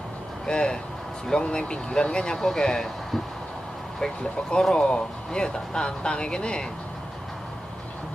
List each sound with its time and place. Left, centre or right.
0.5 s speech: centre
4.2 s speech: centre